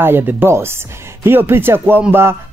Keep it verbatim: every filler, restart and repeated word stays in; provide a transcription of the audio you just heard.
The Boss. Hiyo picha kwamba.